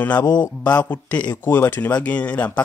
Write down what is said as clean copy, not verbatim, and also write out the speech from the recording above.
Nabo bakutte ekkubo batyo ne bagenda mpaka.